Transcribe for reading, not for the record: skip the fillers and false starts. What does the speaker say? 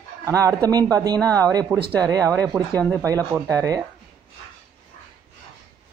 ஆனால் அடுத்த மீன் பார்த்தீங்கன்னா அவரே பிடிச்சிட்டாரு. அவரே பிடிச்சி வந்து பையில போட்டார்.